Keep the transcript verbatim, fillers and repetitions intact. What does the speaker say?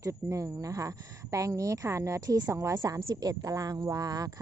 จุดหนึ่ง นะคะ แปลงนี้ค่ะเนื้อที่ สองร้อยสามสิบเอ็ด ตารางวาค่ะ